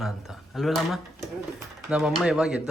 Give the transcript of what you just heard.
ಅಂತ ಅಲ್ವೇನಮ್ಮ? ನಮ್ಮಮ್ಮ ಇವಾಗ ಎದ್ದು.